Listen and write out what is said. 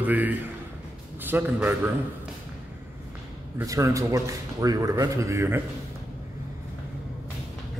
The second bedroom. I'm going to turn to look where you would have entered the unit.